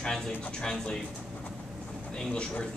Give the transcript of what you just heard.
Translate to translate the English words.